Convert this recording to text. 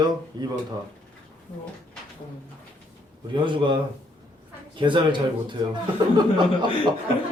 2번 다. 우리 현수가 계산을 잘 못해요.